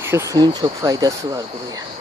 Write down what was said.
Şu suyun çok faydası var buraya.